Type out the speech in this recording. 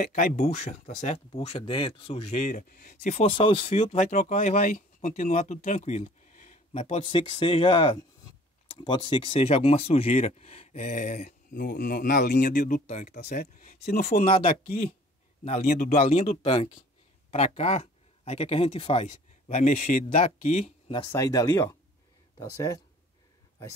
Cai bucha, tá certo? Bucha dentro, sujeira. Se for só os filtros, vai trocar e vai continuar tudo tranquilo. Mas pode ser que seja alguma sujeira na linha do tanque, tá certo? Se não for nada aqui, na linha da linha do tanque pra cá, aí o que é que a gente faz? Vai mexer daqui, na saída ali, ó, tá certo? Vai